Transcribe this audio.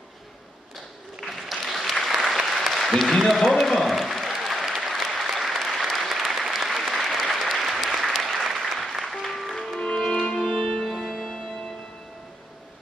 Bettina Bonnemann.